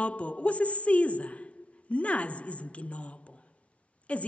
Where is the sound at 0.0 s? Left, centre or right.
Left.